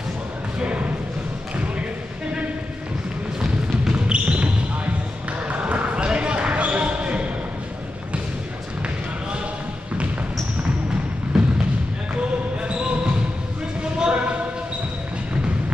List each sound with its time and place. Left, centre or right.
0.6 s speech: right
3.3 s basketball bounce: right
5.5 s basketball bounce: right
11.3 s basketball bounce: centre
12.6 s basketball bounce: right